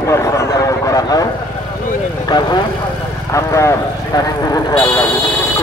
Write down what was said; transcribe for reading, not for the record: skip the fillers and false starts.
সরবরাহ করা হয়। কাজে আমরা পানির দিকে খেয়াল রাখবো। বিশেষ।